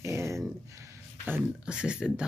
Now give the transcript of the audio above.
And an assistant